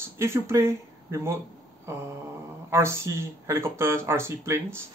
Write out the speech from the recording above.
If you play remote RC helicopters, RC planes,